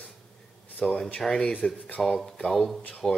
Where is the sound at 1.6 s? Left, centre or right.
Left.